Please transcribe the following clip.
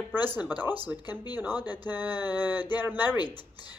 Person, but also it can be, you know, that they are married.